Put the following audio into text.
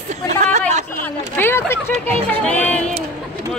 Punta ka kay Tin. Babe, mag-picture kayo sa Tin.